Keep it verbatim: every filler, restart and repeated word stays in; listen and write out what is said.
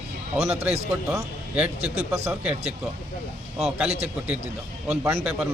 ಅವನ ಹತ್ರ ಇಸ್ಕೊಟ್ಟು ಎರಡು ಚೆಕ್, ಇಪ್ಪತ್ತು ಸಾವಿರಕ್ಕೆ ಎರಡು ಚೆಕ್ಕು, ಖಾಲಿ ಚೆಕ್ ಕೊಟ್ಟಿದ್ದಿದ್ದು ಒಂದು ಬಾಂಡ್ ಪೇಪರ್.